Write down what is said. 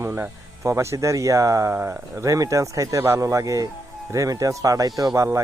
না। প্রবাসীদের রেমিটেন্স খাইতে ভালো লাগে, রেমিটেন্স পাঠাইতেও ভালো লাগে।